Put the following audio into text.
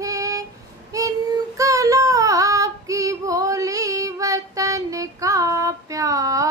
है इनकलाब की बोली वतन का प्यार।